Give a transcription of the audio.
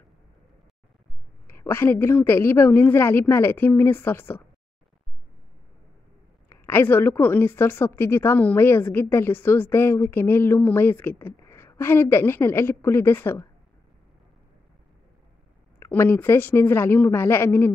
وهنديلهم تقليبه وننزل عليه بمعلقتين من الصلصه. عايزه أقول لكم ان الصلصه بتدي طعم مميز جدا للصوص ده، وكمان لون مميز جدا. وهنبدا ان إحنا نقلب كل ده سوا، وما ننساش ننزل عليهم بمعلقه من.